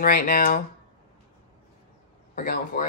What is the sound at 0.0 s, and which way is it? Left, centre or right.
Speech, left.